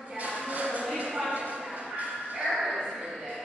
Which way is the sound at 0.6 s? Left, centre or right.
Right.